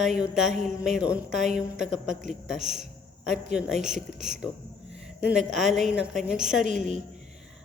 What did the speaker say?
Tayo dahil mayroon tayong tagapagligtas at yun ay si Kristo na nag-alay ng kanyang sarili.